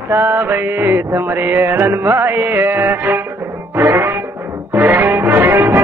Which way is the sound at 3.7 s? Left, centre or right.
Right.